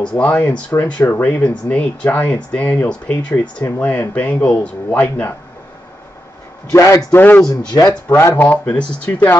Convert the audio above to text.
Lions, Scrimshire, Ravens, Nate, Giants, Daniels, Patriots, Tim Land, Bengals, Whitenut, Jags, Doles, and Jets, Brad Hoffman. This is